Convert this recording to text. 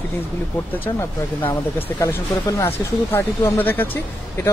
ফিটিংসগুলি করতে চান আপনারা কিন্তু আমাদের কাছ থেকে কালেকশন করে ফেলেন। আজকে শুধু 32 আমরা দেখাচ্ছি, এটা।